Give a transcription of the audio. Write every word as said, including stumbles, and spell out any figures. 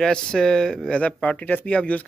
Dress as a party dress भी आप use.